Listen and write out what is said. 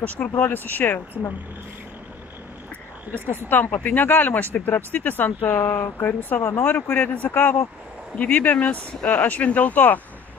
Kažkur brolis išėjo, atsimenu. Viskas sutampa. Tai negalima šitaip drabstytis ant karių savanorių, kurie rizikavo gyvybėmis. Aš vien dėl to.